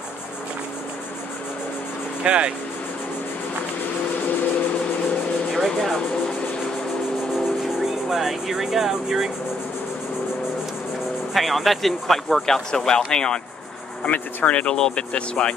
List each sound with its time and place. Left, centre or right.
2.2 s speech: centre
5.5 s a sound: centre
7.3 s speech: centre
11.3 s speech: centre
14.0 s speech: left